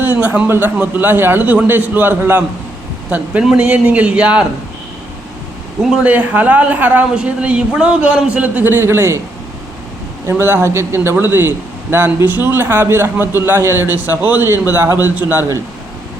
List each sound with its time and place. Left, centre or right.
0.0 s a sound: right
0.5 s a man's voice: right
3.6 s a woman's voice: centre
6.0 s a woman's voice: centre
10.2 s a man's voice: right